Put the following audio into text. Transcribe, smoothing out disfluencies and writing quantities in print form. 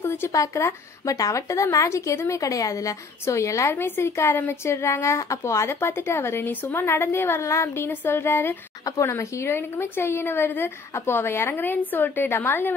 குதிச்சு பாக்குறா. பட் அவட்ட தான் மேஜிக் எதுவுமே கிடையாதுல்ல. ஸோ எல்லாருமே சிரிக்க ஆரம்பிச்சிடுறாங்க. அப்போ அதை பார்த்துட்டு அவர் நீ சும்மா நடந்தே வரலாம் அப்படின்னு சொல்றாரு. அப்போ நம்ம ஹீரோயினுக்குமே செய்யணும் வருது. அப்போ அவ இறங்குறேன்னு சொல்லிட்டு டமால்னு.